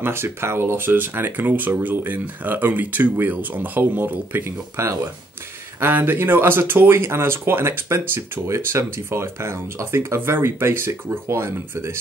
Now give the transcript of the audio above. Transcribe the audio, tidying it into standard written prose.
Massive power losses, and it can also result in only two wheels on the whole model picking up power. And, you know, as a toy, and as quite an expensive toy at £75, I think a very basic requirement for this